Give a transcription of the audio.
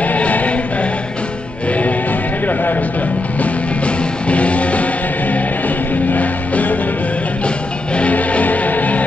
Take it up half a step.